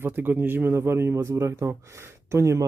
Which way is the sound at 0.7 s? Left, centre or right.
Right.